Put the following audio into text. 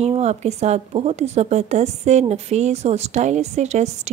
हूँ आपके साथ बहुत ही ज़बरदस्त से नफीस और स्टाइलिश से ड्रेस।